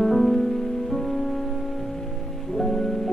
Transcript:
(no speech)